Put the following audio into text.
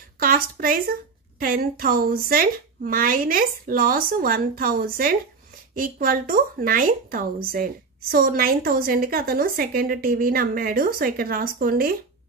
Cost price 10,000 minus loss 1,000 equal to 9,000. So 9,000కి అతను second టీవీని అమ్మాడు. So ఇక్కడ రాసుకోండి.